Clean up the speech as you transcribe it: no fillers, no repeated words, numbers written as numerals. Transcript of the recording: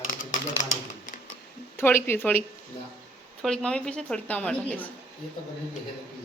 થોડીક પી, થોડીક. થોડીક મમ્મી પીશે, થોડીક તમારા માટે પીશે. એ તો.